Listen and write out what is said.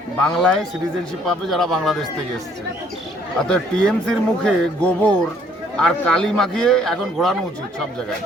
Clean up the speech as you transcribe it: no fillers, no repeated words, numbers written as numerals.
বাংলায় সিটিজেনশিপ পাবে যারা বাংলাদেশ থেকে এসছে। অর্থাৎ টিএমসির মুখে গোবর আর কালি মাখিয়ে এখন ঘোরানো উচিত সব জায়গায়।